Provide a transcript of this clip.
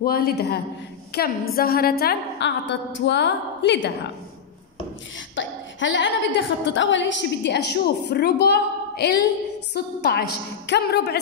والدها. كم زهرة أعطت والدها؟ طيب هلا أنا بدي أخطط. أول إشي بدي أشوف ربع ال 16، كم ربع؟